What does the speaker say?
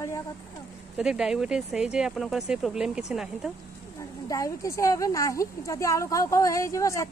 କଥା। ଯଦି ଡାଇବେଟିସ୍ ହେଇଯାଏ, ଆପଣଙ୍କର ସେ ପ୍ରୋବ୍ଲେମ୍ କିଛି ନାହିଁ ତ? ଡାଇବେଟିସ୍ ଏବେ ନାହିଁ, ଯଦି ଆଳୁ ଖାଉ ଖାଉ ହେଇଯିବ।